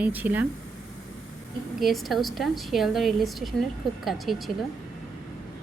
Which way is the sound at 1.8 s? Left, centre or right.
Centre.